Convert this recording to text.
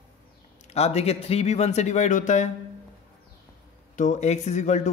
आप देखिए 3 भी 1 से डिवाइड होता है, तो x is equal to